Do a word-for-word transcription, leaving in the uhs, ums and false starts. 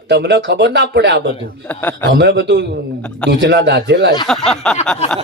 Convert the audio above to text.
તમને ખબર ના પડે આ બધું. અમે બધું દૂધના દાઝેલા છે.